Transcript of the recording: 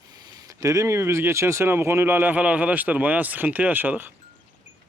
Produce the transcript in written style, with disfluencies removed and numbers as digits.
Dediğim gibi biz geçen sene bu konuyla alakalı arkadaşlar bayağı sıkıntı yaşadık.